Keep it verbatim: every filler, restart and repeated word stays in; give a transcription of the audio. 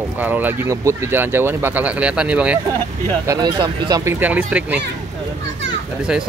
Kalau lagi ngebut di jalan Jawa nih bakal nggak kelihatan nih Bang ya. Iya. Karena di samping, di samping tiang listrik nih. Tadi saya